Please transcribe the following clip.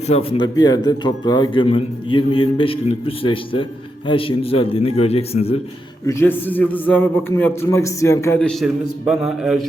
Etrafında bir yerde toprağa gömün. 20-25 günlük bir süreçte her şeyin düzeldiğini göreceksinizdir. Ücretsiz yıldızname bakımı yaptırmak isteyen kardeşlerimiz bana Ercüment